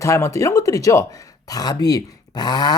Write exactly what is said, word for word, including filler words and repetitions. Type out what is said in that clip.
이런 것들이죠. 답이.